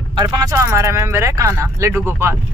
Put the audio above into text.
और पांचवा हमारा मेंबर है कान्हा लड्डू गोपाल।